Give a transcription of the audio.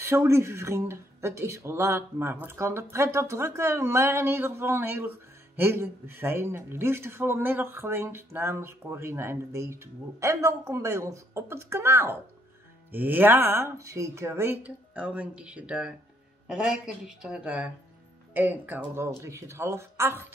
Zo, lieve vrienden, het is al laat, maar wat kan de pret dat drukken. Maar in ieder geval een hele, hele fijne, liefdevolle middag gewenst namens Coriena en de Beestenboel. En welkom bij ons op het kanaal. Ja, zeker weten. Elwin die zit daar, Rijke die staat daar en Karel die zit 7:30.